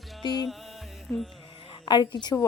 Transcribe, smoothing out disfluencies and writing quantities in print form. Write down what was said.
সত্যি আর কিছু।